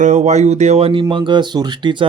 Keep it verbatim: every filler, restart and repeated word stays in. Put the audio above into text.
वायुदेवानी मग सृष्टीचा.